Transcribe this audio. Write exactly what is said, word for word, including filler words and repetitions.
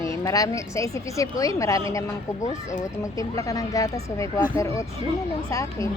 Eh, marami, sa isip-isip ko, eh, marami namang kubos. O, magtimpla ka ng gatas, kung may Quaker Oats, yun na lang sa akin.